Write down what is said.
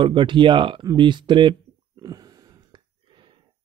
गठिया, बिस्तरे।